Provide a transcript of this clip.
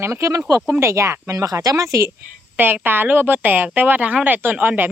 นี่มันคือมันควบคุมได้ยากแม่นบ่ค่ะจักมันสิแตกตาหรือว่าบ่แตกแต่ว่าถ้าเราได้ต้นอ่อนแบบ